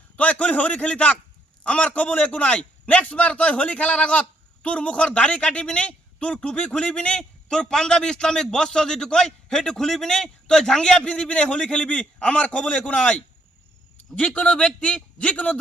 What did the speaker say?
তই কৈ হোলী খেলি থাক, আমাৰ ক'বলৈ একো নাই। নেক্সট বাৰ তই হোলী খেলাৰ আগত তোৰ মুখৰ দাড়ি কাটি পিনি, তোৰ টুপি খুলি পিনি, তোৰ পাঞ্জাবী ইছলামিক বস্ত্ৰ যিটো কয় সেইটো খুলি পিনি, তই জাংগিয়া পিন্ধি পিনি হোলী খেলিবি, আমাৰ ক'বলৈ একো নাই। যিকোনো ব্যক্তি যিকোনো।